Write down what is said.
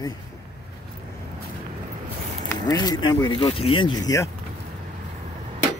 All right, now we're going to go to the engine here.